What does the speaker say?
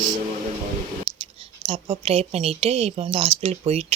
அப்பா ப்ரே பண்ணிவிட்டு இப்போ வந்து ஹாஸ்பிட்டல் போயிட்டு.